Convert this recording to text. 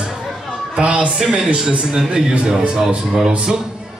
Tahsin eniştesinden de 100 lira sağ olsun var olsun.